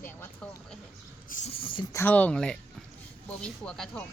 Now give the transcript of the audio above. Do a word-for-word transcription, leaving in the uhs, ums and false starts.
ดงว่าท้องเลย ฉันท้องแหละ บ่มีผัวกระท้อง